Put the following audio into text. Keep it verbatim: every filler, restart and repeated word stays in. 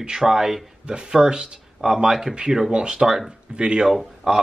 Try the first uh, my computer won't start video uh,